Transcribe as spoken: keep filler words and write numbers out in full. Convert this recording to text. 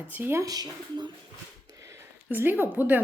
Ще одна. Зліва буде.